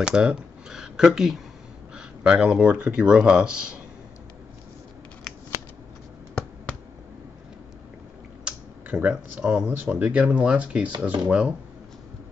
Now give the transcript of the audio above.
Like that. Cookie. Back on the board, Cookie Rojas. Congrats on this one. Did get him in the last case as well.